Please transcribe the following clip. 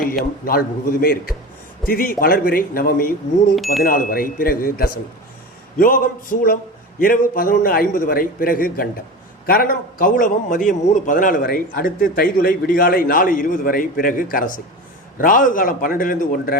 நாள் முழுவதுமே இருக்கு. திதி வளர்பிறை நவமி 3:14 வரை, பிறகு தசமி. யோகம் சூலம் இரவு 11:50 வரை, பிறகு கண்டம். கரணம் கௌளவம் மதியம் 3:14 வரை, அடுத்து தைதுளை விடிகாலை 4:20 வரை, பிறகு கரசை. ராகு காலம் 12லிருந்து 1:30.